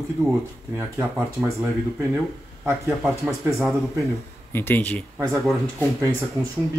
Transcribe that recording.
Que do outro. Que nem aqui a parte mais leve do pneu, aqui a parte mais pesada do pneu. Entendi. Mas agora a gente compensa com o chumbi.